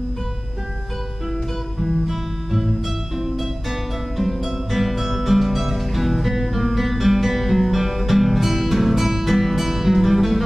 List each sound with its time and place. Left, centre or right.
1.8 s music: centre